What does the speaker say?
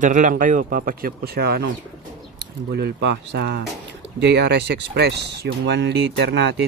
Order lang kayo, papacheck ko sa ano, bulol pa sa JRS Express. Yung 1 liter natin.